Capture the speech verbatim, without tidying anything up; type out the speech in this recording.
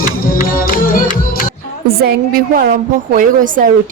জেং বিহু আৰম্ভ হৈয়ে গৈছে আৰু।